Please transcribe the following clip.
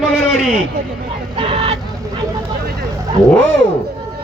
मगरवाडी. हो.